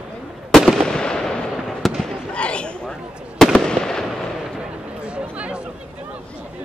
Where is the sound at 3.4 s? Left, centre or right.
Centre.